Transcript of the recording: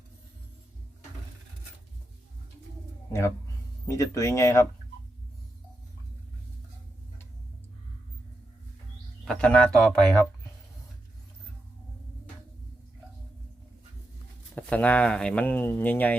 นี่ครับ มีแต่ตัวยังไงครับ พัฒนาต่อไปครับ พัฒนาให้มันใหญ่ๆ